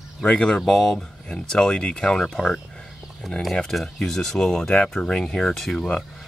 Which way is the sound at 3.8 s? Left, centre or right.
Centre.